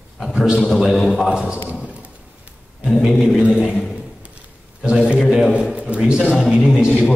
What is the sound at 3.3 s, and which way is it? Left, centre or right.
Speech, centre.